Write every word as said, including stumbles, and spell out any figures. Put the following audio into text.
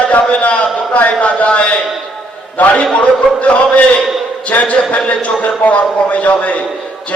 যাবে না, দুটাই না যায়। দাড়ি বড় করতে হবে, চেঁচে ফেললে চোখের পাওয়ার কমে যাবে।